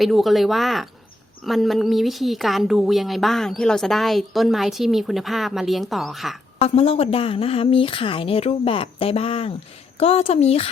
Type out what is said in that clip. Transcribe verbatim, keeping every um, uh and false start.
ไปดูกันเลยว่า มันมันมีวิธีการดูยังไงบ้าง ที่เราจะได้ต้นไม้ที่มีคุณภาพมาเลี้ยงต่อค่ะ กวักมรกตด่างนะคะ มีขายในรูปแบบใดบ้าง ก็จะมี